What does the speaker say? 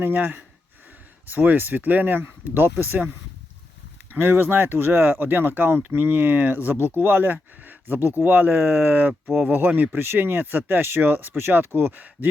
Свої світлини, дописи. Ну і ви знаєте, вже один аккаунт мені заблокували. Заблокували по вагомій причині. Це те, що спочатку.